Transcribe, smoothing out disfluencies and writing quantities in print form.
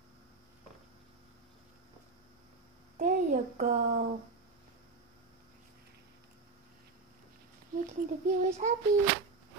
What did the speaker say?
There you go. Making the viewers happy.